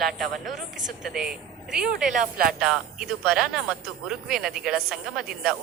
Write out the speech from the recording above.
ಪ್ಲಾಟಾವನ್ನು ರೂಪಿಸುತ್ತದೆ. ರಿಯೋ ಡೆಲಾ ಪ್ಲಾಟಾ, ಇದು ಪರಾನಾ ಮತ್ತು ಉರುಗ್ವೆ ನದಿಗಳ ಸಂಗಮದಿಂದ.